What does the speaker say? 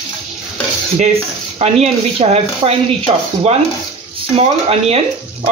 This onion which I have finely chopped, one small onion.